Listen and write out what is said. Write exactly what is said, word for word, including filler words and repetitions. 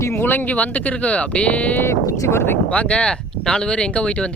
முழங்கி வந்துக்கிருக்கு, அப்படியே குச்சி வருது. வாங்க, நாலு பேர் எங்கே போயிட்டு வந்து.